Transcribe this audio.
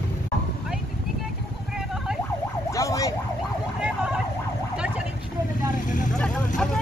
भाई पिकनिक है, क्यों घूम रहे हैं बाहर? जाओ भाई। क्यों घूम रहे हैं बाहर? घर चले।